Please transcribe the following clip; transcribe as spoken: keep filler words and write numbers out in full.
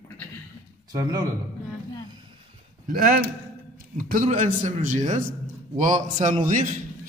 تفهمنا ولا لا؟ نعم. الآن نقدروا الآن نستعملوا الجهاز وسنضيف.